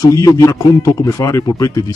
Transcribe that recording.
Io vi racconto come fare polpette di